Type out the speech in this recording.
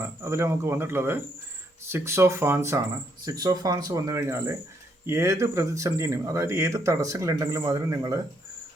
അതിൽ നമുക്ക് വന്നിട്ടുള്ളത് six of wands ആണ്. Six of wands വന്നു കഴിഞ്ഞാൽ ഏത് പ്രതിസന്ധിനും, അതായത് ഏത് തടസ്സങ്ങളുണ്ടെങ്കിലും അതിന് നിങ്ങൾ